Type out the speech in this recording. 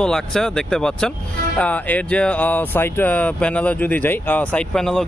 লাগছে, দেখতে পাচ্ছেন। এর যে সাইড প্যানেলে যদি যাই, সাইড প্যানেলও।